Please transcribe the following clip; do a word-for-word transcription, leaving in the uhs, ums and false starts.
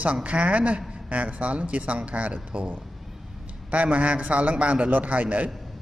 សង្ខារណា មហាកុសលនឹងជាសង្ខារធម៌ តែមហាកុសលនឹងបានរលត់ហើយនៅ?